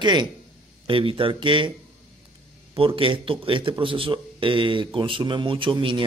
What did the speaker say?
¿Qué? Evitar que, porque este proceso consume mucho mini.